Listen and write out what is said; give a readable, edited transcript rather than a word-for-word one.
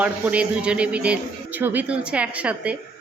পরে দুজনে মিলে ছবি তুলছে একসাথে।